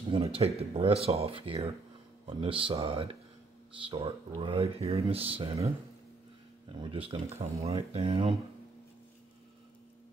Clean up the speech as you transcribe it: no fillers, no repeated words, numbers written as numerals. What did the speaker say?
We're going to take the breast off here on this side. Start right here in the center, and we're just going to come right down.